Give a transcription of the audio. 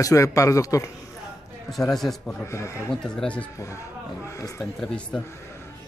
Ciudad de Parras, doctor. Muchas gracias por lo que me preguntas, gracias por esta entrevista.